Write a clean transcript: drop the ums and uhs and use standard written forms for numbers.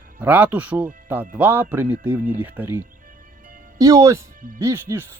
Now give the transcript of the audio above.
Ратушу та два примітивні ліхтарі. І ось більш ніж